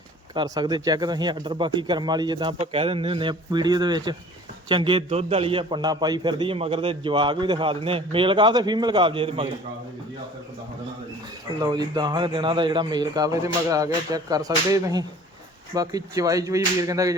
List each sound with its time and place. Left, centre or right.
0.3 s a man's voice: centre
11.6 s speech: centre